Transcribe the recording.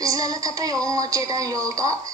Biz Lələtəpə yoluna gedən yolda.